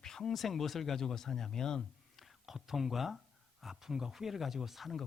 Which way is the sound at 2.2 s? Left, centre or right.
Centre.